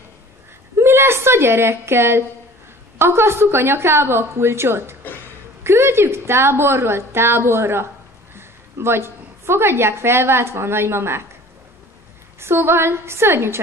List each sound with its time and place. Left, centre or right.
0.7 s a sound: right
3.0 s a woman's voice: right
12.4 s a woman's voice: right